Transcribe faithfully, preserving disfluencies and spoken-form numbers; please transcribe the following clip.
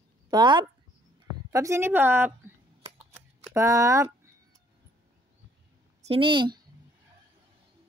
Bob. Bob sini, Bob. Bob. Sini.